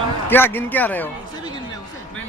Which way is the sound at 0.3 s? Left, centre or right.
Centre.